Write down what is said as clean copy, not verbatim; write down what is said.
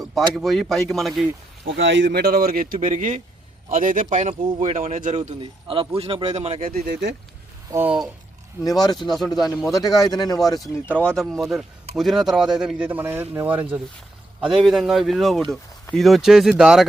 పాకిపోయి పైకి మనకి ఒక 5 మీటర్ల వరకు ఎత్తు పెరిగి అదైతే పైన పువ్వు పోయడం అనేది జరుగుతుంది. అలా పూసినప్పుడు అయితే మనకైతే ఇదైతే నివారిస్తుంది. అసలు దాన్ని మొదటగా అయితేనే నివారిస్తుంది, తర్వాత ముదిరిన తర్వాత అయితే ఇదైతే మన నివారించదు. అదేవిధంగా విల్లోవుడ్ ఇది వచ్చేసి దార.